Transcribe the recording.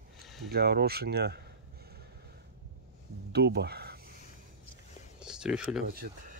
Для орошення дуба. З трюфелем. Значить,